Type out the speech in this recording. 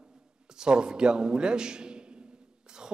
ttrebga ulac,